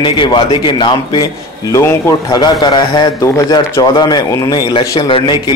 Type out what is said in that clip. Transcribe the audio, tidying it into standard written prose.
के वादे के नाम पे लोगों को ठगा करा है। 2014 में उन्होंने इलेक्शन लड़ने के